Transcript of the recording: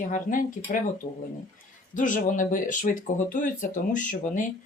Гарненькі, приготовлені. Дуже вони швидко готуються, тому що вони